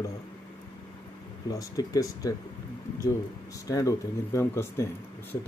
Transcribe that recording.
Plastic के जो stand होते हैं जिन पे हम कसते हैं उससे।